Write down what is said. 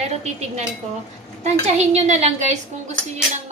Pero titignan ko. Tansyahin nyo na lang guys kung gusto nyo ng